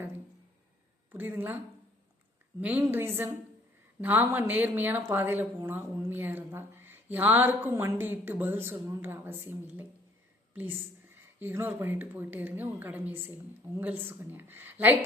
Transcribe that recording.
புரியுதுங்களா? Main reason, நாம் நேர்மையான பாதையில் போனால், உண்மையாக இருந்தால் யாருக்கும் மண்டியிட்டு பதில் சொல்லணுன்ற அவசியம் இல்லை. ப்ளீஸ் இக்னோர் பண்ணிட்டு போயிட்டே இருங்க. உங்கள் கடமையை செய்யுங்க. உங்கள் சுகன்யா. லைக்.